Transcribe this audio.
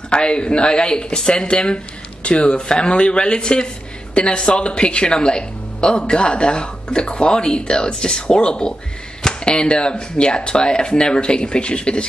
I sent them to a family relative. Then I saw the picture and I'm like, oh god, the quality though, it's just horrible. And yeah, that's why I've never taken pictures with this.